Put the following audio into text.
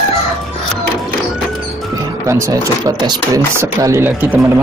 Oke, akan saya coba tes print sekali lagi teman-teman.